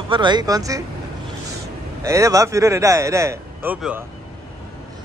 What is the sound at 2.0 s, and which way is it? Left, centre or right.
Speech, centre.